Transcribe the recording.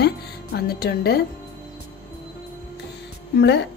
വന്നിട്ടുണ്ട്. നമ്മൾ